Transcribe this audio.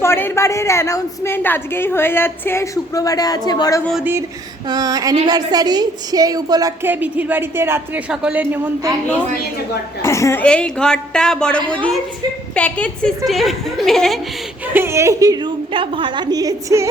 পরের বারের অ্যানাউন্সমেন্ট আজকেই হয়ে যাচ্ছে। শুক্রবারে আছে বড় বৌদির অ্যানিভার্সারি, সেই উপলক্ষে বিথির বাড়িতে রাত্রে সকলের নেমন্তন্ন। এই ঘরটা বড় বৌদি প্যাকেজ সিস্টেমে এই রুমটা ভাড়া নিয়েছে।